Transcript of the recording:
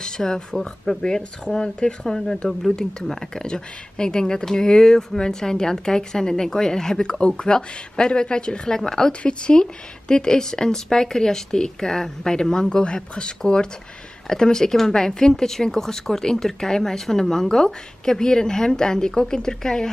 Voor geprobeerd. Het heeft gewoon met doorbloeding te maken en zo. En ik denk dat er nu heel veel mensen zijn die aan het kijken zijn en denken: oh ja, dat heb ik ook wel. By the way, ik laat jullie gelijk mijn outfit zien. Dit is een spijkerjas die ik bij de Mango heb gescoord. Tenminste, ik heb hem bij een vintage winkel gescoord in Turkije, maar hij is van de Mango. Ik heb hier een hemd aan die ik ook in Turkije